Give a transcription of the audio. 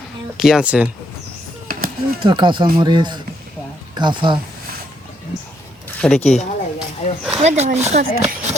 কি আনছেন? তো কাঁচামরিচ, কাঁচা। এটা কি?